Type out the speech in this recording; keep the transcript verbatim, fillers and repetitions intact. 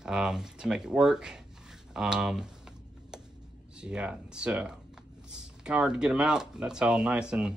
um, to make it work. Um, so yeah, so it's kind of hard to get them out. That's how nice and